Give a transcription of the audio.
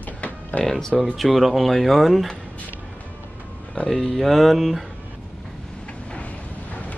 Ayan, so ang itsura ko ngayon. Ayan.